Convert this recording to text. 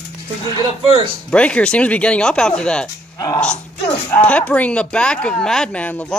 Who's gonna get up first? Breaker seems to be getting up after that. Peppering the back of Madman Levi.